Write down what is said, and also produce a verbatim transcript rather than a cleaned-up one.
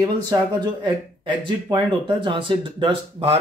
केवल शाह का जो एग्जिट पॉइंट होता है जहां से डस्ट बाहर।